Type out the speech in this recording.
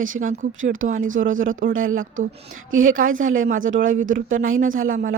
शशिकांत खूप चिडतो आणि जोराजोरात ओरडायला लागतो की हे काय झालंय, माझा डोळा विद्रूप तर नाही ना झाला, मला.